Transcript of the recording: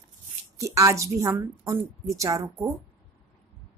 कि आज भी हम उन विचारों को।